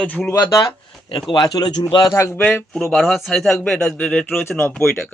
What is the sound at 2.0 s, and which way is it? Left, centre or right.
Speech, left.